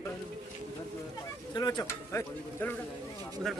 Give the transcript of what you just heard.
चलो बच्चों, चलो बेटा उधर।